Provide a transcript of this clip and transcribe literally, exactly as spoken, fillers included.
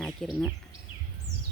ஆக்கிருங்க.